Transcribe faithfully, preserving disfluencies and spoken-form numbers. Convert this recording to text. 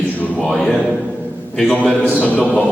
Geçiyor bu ayet. Peygamberimiz sallallahu